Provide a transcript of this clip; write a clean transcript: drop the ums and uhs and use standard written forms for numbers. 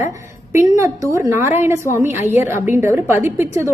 பின்னத்தூர் நாராயணசுவாமி ஐயர் அப்படின்றவர் பதிப்பிச்சதோட.